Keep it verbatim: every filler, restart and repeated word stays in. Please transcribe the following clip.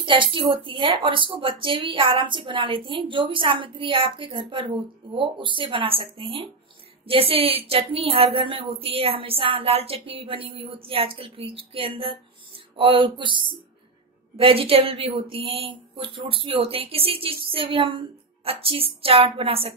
Tasty होती है और इसको बच्चे भी आराम से बना लेते हैं। जो भी सामग्री आपके घर पर हो वो उससे बना सकते हैं। जैसे चटनी हर घर में होती है, हमेशा लाल चटनी भी बनी हुई होती है आजकल फ्रिज के अंदर, और कुछ वेजिटेबल भी होती हैं, कुछ फ्रूट्स भी होते हैं। किसी चीज से भी हम अच्छी चाट बना सकते हैं।